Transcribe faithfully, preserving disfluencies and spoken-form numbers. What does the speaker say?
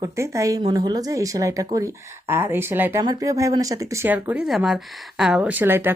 করতে, তাই মনে হলো যে এই সেলাইটা করি। আর এই সেলাইটা আমার প্রিয় ভাই বোনের সাথে একটু শেয়ার করি যে আমার সেলাইটা।